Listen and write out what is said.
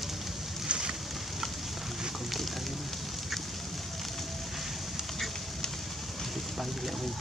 កុំគេទៅណាបាយលាក់វិញ។